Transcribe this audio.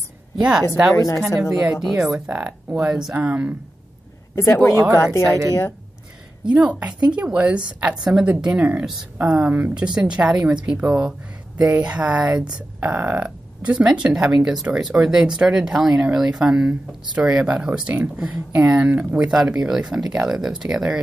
Yeah, that was kind of the idea with that was... Is that where you got the idea? You know, I think it was at some of the dinners, just in chatting with people, they had just mentioned having good stories, or they'd started telling a really fun story about hosting, and we thought it'd be really fun to gather those together.